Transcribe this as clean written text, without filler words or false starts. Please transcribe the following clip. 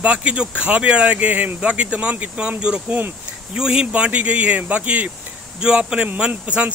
बाकी जो खाबे अड़ाए गए हैं, बाकी तमाम की तमाम जो रकूम यूं ही बांटी गई हैं, बाकी जो अपने मनपसंद।